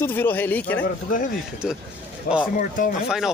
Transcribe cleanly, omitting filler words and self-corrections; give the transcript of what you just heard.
Tudo virou relíquia, né? Agora tudo é relíquia. Tudo. Ó, esse mortal mesmo. A Final.